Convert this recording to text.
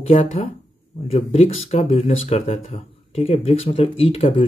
क्या था, जो ब्रिक्स का बिजनेस करता था, ठीक है, ब्रिक्स मतलब ईंट का।